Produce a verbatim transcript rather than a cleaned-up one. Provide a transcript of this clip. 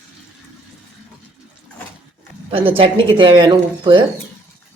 இப்போ அந்த சட்னிக்கு தேவையான உப்பு.